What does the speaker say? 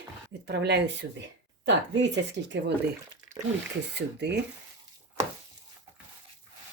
Відправляю сюди. Так, дивіться, скільки води. Кульки сюди.